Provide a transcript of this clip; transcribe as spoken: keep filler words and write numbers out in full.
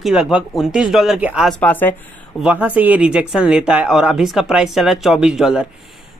कि लगभग उनतीस डॉलर के आसपास है, वहां से ये रिजेक्शन लेता है और अभी इसका प्राइस चल रहा है चौबीस डॉलर।